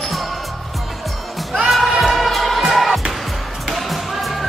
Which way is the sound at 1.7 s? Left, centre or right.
Centre.